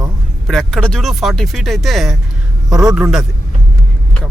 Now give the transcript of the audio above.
ఇప్పుడు ఎక్కడ చూడు 40 ఫీట్ అయితే రోడ్లు ఉండదు.